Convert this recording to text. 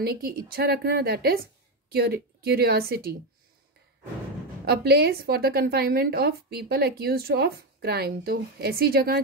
की इच्छा रखना, that is curiosity. A place for the confinement of people accused of crime, तो ऐसी जगह।